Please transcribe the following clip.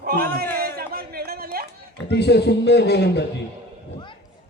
अतिशय सुंदर गोलंदाजी.